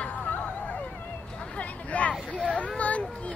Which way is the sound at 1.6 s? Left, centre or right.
Left.